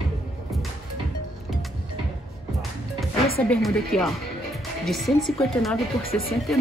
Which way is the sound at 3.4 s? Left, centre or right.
Centre.